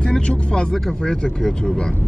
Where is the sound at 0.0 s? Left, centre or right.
Left.